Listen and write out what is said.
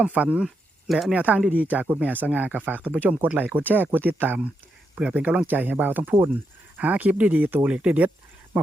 ความฝันและแนวทางดีๆจากคุณแม่สง่ากับฝากท่านผู้ชมกดไลค์กดแชร์กดติดตาม เพื่อเป็นกำลังใจให้บ่าวต้องพูนหาคลิปดีๆตัวเล็กเด็ดๆมา